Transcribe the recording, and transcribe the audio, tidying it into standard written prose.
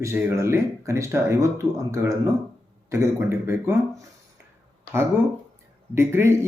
ವಿಷಯಗಳಲ್ಲಿ ಕನಿಷ್ಠ 50 ಅಂಕಗಳನ್ನು ತೆಗೆದುಕೊಂಡಿರಬೇಕು. ಹಾಗೂ ಡಿಗ್ರಿ.